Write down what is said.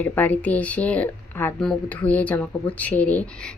বাড়িতে এসে হাত মুখ ধুয়ে জামাকাপড় ছেড়ে।